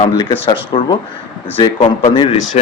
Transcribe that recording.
লিখে সার্চ করব, যে কোম্পানির রিসেন্ট।